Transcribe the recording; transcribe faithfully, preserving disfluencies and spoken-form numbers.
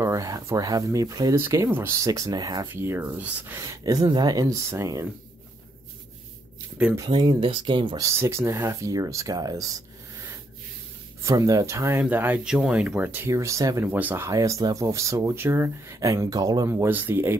For, for having me play this game for six and a half years. Isn't that insane? Been playing this game for six and a half years, guys. From the time that I joined, where tier seven was the highest level of soldier and Golem was the